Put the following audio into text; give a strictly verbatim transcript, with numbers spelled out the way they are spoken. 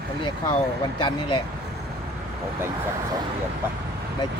เขาเรียกเข้าวันจันทร์นี่แหละ เขาแบ่งสักสองเดือนไป ได้